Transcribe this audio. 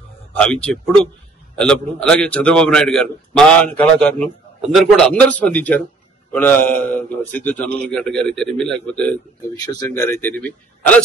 భావించి ఎప్పుడు ఎల్లప్పుడూ. అలాగే చంద్రబాబు నాయుడు గారు, మా కళాకారులు అందరూ కూడా అందరూ స్పందించారు. వాళ్ళ సిద్ధు జొన్నలగడ్డ గారు అయితేనేమి, లేకపోతే విశ్వసింగ్ గారు అయితేనేమి, అలా.